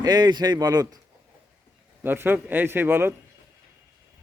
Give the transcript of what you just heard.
এই সেই বলদ দর্শক, এই সেই বলদ।